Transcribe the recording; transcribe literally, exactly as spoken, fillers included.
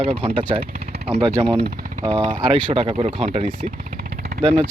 টাকা ঘন্টা চায়, আমরা যেমন আড়াইশো টাকা করে ঘন্টা নিচ্ছি। দেন।